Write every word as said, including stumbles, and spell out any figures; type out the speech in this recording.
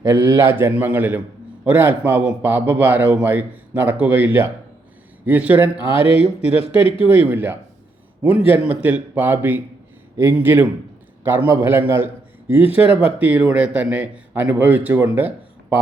എല്ലാ ജന്മങ്ങളിലും ഒരാത്മാവും പാപഭാരവുമായി നടക്കുകയില്ല. ഈശ്വരൻ ആരെയും തിരസ്കരിക്കുകയുമില്ല. മുൻ ജന്മത്തിൽ പാപി എങ്കിലും കർമ്മഫലങ്ങൾ ഈശ്വരഭക്തിയിലൂടെ തന്നെ അനുഭവിച്ചുകൊണ്ട്.